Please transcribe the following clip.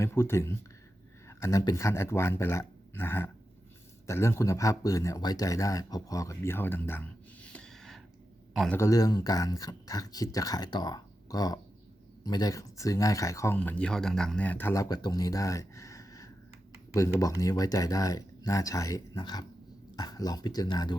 ไม่พูดถึง อันนั้นเป็นขั้น advance ไปละนะฮะ แต่เรื่องคุณภาพปืนเนี่ยไว้ใจได้พอๆกับยี่ห้อดังๆอ๋อแล้วก็เรื่องการถ้าคิดจะขายต่อก็ ไม่ได้ซื้อง่ายขายคล่องเหมือนยี่ห้อดังๆแน่ถ้ารับกับตรงนี้ได้ ปืนกระบอกนี้ไว้ใจได้น่าใช้นะครับอลองพิจารณาดู